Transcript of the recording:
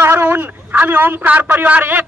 हुन्। हामी ओमकार परिवार एक।